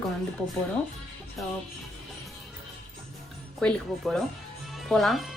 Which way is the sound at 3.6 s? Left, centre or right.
Centre.